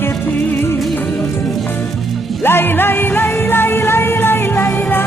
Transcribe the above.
Lay lay lay lay lay lay lay.